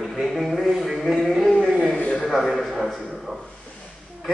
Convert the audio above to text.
Ling, ling, ling, ling, ling, ling, ling, ling, ling. Ese también es un silbo, ¿no?